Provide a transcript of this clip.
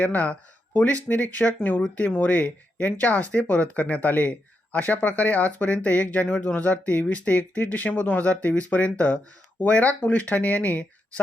यांना पोलीस निरीक्षक निवृत्ती मोरे यांच्या हस्ते परत करण्यात आले. अशा प्रकारे आजपर्यंत 1 जानेवारी 2023 ते 31 डिसेंबर 2023पर्यंत वैराग पोलीस ठाणे यांनी.